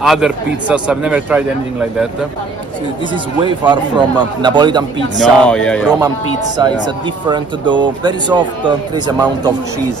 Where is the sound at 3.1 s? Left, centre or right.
Centre.